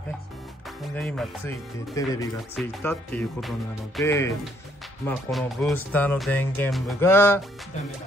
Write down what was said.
ね、ほんで今ついてテレビがついたっていうことなので、まあこのブースターの電源部がダメだ。